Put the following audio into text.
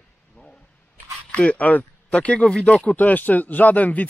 Ty, ale takiego widoku to jeszcze żaden widz.